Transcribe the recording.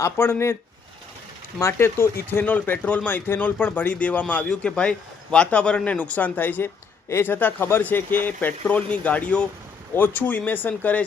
આપણને માટે તો ઇથેનોલ, પેટ્રોલમાં ઇથેનોલ પણ ભરી દેવામાં આવ્યું કે ભાઈ, વાતાવરણને નુકસાન થાય છે. એ છતાં ખબર છે કે પેટ્રોલની ગાડીઓ ઓછું ઇમિશન કરે.